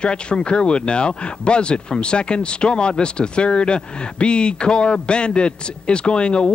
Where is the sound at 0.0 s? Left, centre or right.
Left.